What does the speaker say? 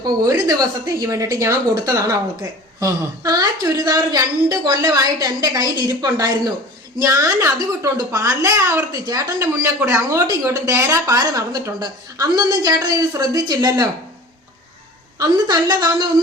ഒരു ദിവസത്തേക്ക് വേണ്ടിട്ട് ഞാൻ കൊടുത്തതാണ് അവൾക്ക്. ആ ചുരിദാർ 2 കൊല്ലമായിട്ട് എന്റെ കയ്യിൽ ഇരിപ്പുണ്ടായിരുന്നു. ഞാൻ അത് വിട്ടോണ്ട് പല ആവർത്തി ചേട്ടന്റെ മുന്നേ കൂടെ അങ്ങോട്ടും ഇങ്ങോട്ടും തേരാ പാര നടന്നിട്ടുണ്ട്. അന്നൊന്നും ചേട്ടൻ ഇത് ശ്രദ്ധിച്ചില്ലല്ലോ. അന്ന് നല്ലതാന്ന്.